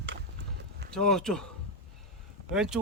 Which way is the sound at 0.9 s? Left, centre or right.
Centre.